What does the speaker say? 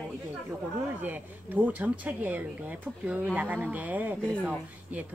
이제 요거를 이제 도 정책이에요. 요게 풋귤 나가는 게. 그래서 예.